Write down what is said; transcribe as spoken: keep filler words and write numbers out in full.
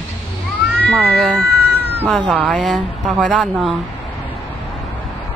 骂个骂啥呀？大坏蛋呢？